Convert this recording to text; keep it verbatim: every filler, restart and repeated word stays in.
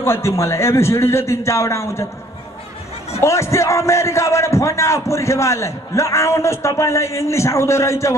कति मलाई एबिसिडी र तिन चारवटा आउँछ। अस्ति अमेरिकाबाट फोन आयो पुर्खेबालाई, ल आउनुहोस् तपाईँलाई इङ्ग्लिस आउँदो रहेछ।